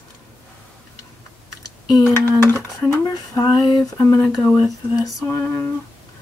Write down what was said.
And for number 5, I'm gonna go with this one.